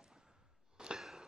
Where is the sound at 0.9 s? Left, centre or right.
Centre.